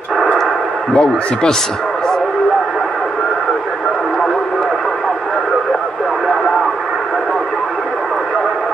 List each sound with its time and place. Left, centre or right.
0.9 s speech: left